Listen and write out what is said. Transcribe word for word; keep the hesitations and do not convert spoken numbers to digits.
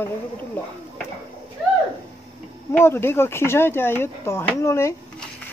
Mua tụi đi có khi sai thì ai tỏ hành luôn đấy.